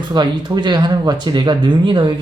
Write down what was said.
이 토기장이 하는 것 같이 내가 능히 너에게.